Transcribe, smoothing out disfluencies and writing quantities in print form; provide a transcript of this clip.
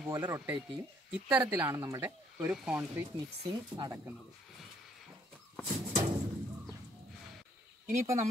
പോലെ റൊട്ടേറ്റ് ചെയ്യും. ഇത്തരത്തിലാണ് നമ്മുടെ ഒരു കോൺക്രീറ്റ് മിക്സിംഗ് നടക്കുന്നത്. ഇനിയിപ്പോൾ നമ്മൾ